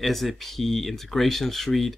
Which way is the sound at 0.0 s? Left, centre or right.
Centre.